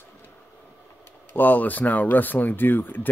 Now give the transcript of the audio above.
Lawless now wrestling Duke.